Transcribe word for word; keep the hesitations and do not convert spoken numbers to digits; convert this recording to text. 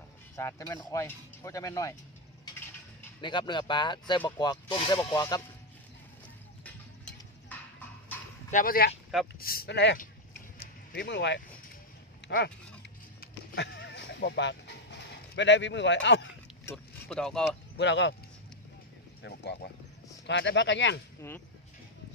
สาดจะแม่นคอยก็จะแม่นน้อย นี่ครับเนื้อปลาใส่บักกอกต้มใส่บักกอกครับ แซ่บปะเสีย ครับ เป็นไง ฝีมือไหว ฮะ บ่ปาก เป็นไงฝีมือไหวเอ้า สุดผู้เฒ่าก็ พวกเราก็ ใส่บักกอกวะ ขาดแต่ผักกระแยง อืม